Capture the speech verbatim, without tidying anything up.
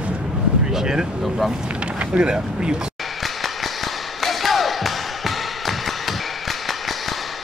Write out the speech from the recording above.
Appreciate it. No problem. Look at that. What are you?